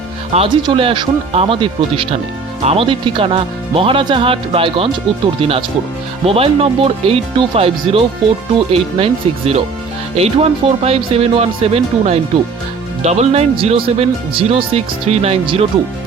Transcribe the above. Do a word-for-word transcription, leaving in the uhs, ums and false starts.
আজই চলে আসুন আমাদের প্রতিষ্ঠানে। আমাদের ঠিকানা মহারাজাহাট, রায়গঞ্জ, উত্তর Dinajpur. Mobile number eight two five zero four two eight nine six zero, eight one four five seven one seven two nine two, double nine zero seven zero six three nine zero two.